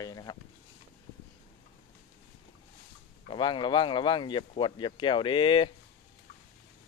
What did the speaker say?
นะครับ ระวังระวังระวังเหยียบขวดเหยียบแก้วเด้